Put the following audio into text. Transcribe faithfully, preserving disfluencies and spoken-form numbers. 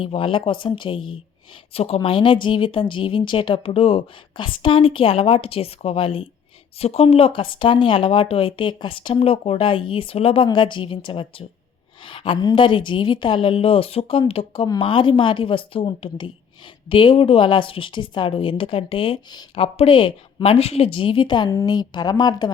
వాళ్ళ కోసం చెయ్యి. సుఖమైన జీవితం జీవించేటప్పుడు కష్టానికి అలవాటు చేసుకోవాలి. సుఖంలో కష్టాన్ని అలవాటు అయితే కష్టంలో కూడా ఈ సులభంగా జీవించవచ్చు. అందరి జీవితాలలో సుఖం దుఃఖం మారి మారి వస్తూ ఉంటుంది. దేవుడు అలా సృష్టిస్తాడు. ఎందుకంటే అప్పుడే మనుషులు జీవితాన్ని పరమార్థం.